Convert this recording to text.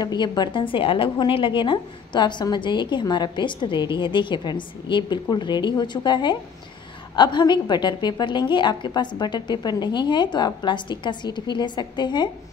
जब ये बर्तन से अलग होने लगे ना तो आप समझ जाइए कि हमारा पेस्ट रेडी है। देखिए फ्रेंड्स, ये बिल्कुल रेडी हो चुका है। अब हम एक बटर पेपर लेंगे। आपके पास बटर पेपर नहीं है तो आप प्लास्टिक का सीट भी ले सकते हैं।